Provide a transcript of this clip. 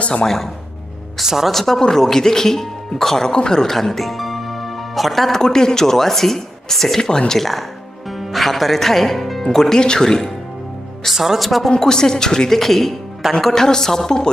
ସମୟ ସରୋଜବାବୁ ରୋଗୀ ଦେଖି ଘରକୁ ଫେରୁଥାନ୍ତି। ହଠାତ୍ ଗୋଟିଏ ଚୋର ଆସି ସେଠି ପହଞ୍ଚିଲା। ହାତରେ ଥାଏ ଗୋଟିଏ ଛୁରୀ। ସରୋଜବାବୁଙ୍କୁ ସେ ଛୁରୀ ଦେଖେଇ ତାଙ୍କଠାରୁ ସବୁ।